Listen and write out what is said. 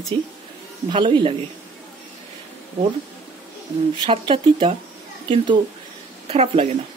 ভালোই লাগে। ওর স্বাদটা তিতা, কিন্তু খারাপ লাগে না।